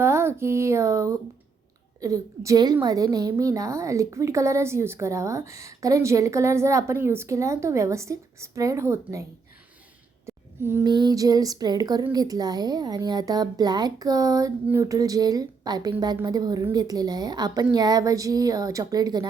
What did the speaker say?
की जेलमध्ये नेहमी ना लिक्विड कलरच यूज करावा, कारण जेल कलर जर आपण यूज केला ना तो व्यवस्थित स्प्रेड होत नाही. मी जेल स्प्रेड करून घेतलं आहे आणि आता black neutral gel piping बॅगमध्ये भरून घेतलेलं आहे. आपण याऐवजी चॉकलेट गना.